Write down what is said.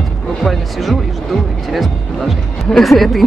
Буквально сижу и жду интересных предложений. Если это